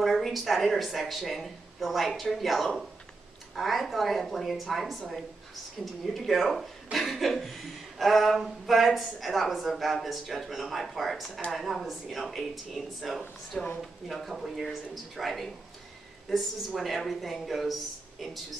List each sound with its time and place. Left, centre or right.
0.0 s speech: centre
13.5 s speech: centre
14.0 s speech: centre